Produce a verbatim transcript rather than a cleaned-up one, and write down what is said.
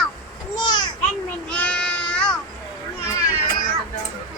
Meow. Meow.